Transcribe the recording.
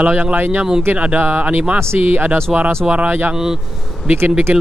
Kalau yang lainnya mungkin ada animasi, ada suara-suara yang bikin-bikin.